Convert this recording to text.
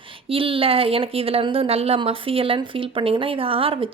இல்லை எனக்கு இதிலேருந்து நல்லா மசியலைன்னு ஃபீல் பண்ணிங்கன்னா இதை ஆற வச்சு.